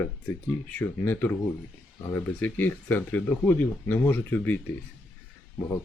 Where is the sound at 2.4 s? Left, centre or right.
Left.